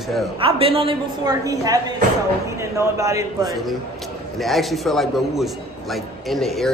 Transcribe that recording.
Hell. I've been on it before. He haven't, so he didn't know about it. But You feel me? And it actually felt like, bro, we was like in the air.